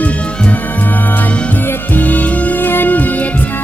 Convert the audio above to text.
การเบียดเบียนเหยียด